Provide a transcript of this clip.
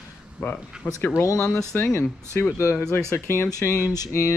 But let's get rolling on this thing and see what the, as like I said, cam change.